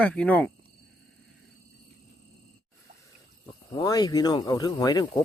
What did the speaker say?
พี่น้อง บักหอยพี่น้อง เอาทั้งหอยทั้งกบ